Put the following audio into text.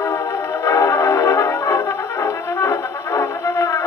(no speech)